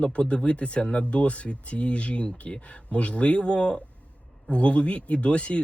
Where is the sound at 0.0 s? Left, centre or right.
Left.